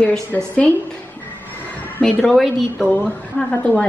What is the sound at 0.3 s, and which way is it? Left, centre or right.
Speech, centre.